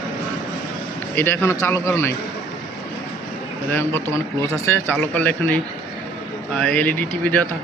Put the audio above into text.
এটা এখনো চালু করা নাই, এটা এখন বর্তমানে ক্লোজ আছে। চালু করলে এখানে এলইডি টিভি দেওয়া থাকবে।